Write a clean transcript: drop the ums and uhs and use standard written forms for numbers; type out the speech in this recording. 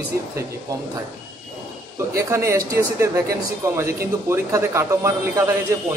থেকে কম থাকে। তো এখানে এসটি এসসিদের ভ্যাকেন্সি কম আছে, কিন্তু পরীক্ষাতে cut off mark লেখা থাকে যে